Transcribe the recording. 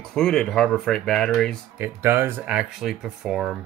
Included Harbor Freight batteries, it does actually perform.